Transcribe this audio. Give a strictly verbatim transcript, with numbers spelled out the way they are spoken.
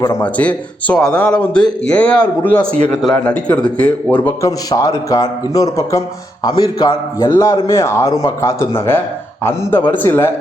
படமாச்சு. So அதனால் வந்து AR Murugadoss இயக்கத்தில் நடிக்கிறதுக்கு ஒரு பக்கம் ஷாருக் கான், இன்னொரு பக்கம் அமீர் கான் எல்லாருமே ஆர்வமாக காத்திருந்தாங்க. அந்த வரிசையில்.